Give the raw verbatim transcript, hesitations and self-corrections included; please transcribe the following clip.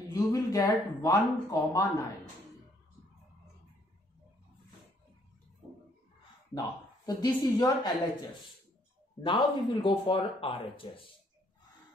You will get one comma nine. Now, so this is your L H S. Now we will go for R H S.